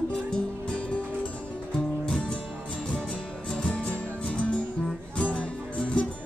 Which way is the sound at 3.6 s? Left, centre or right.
Left.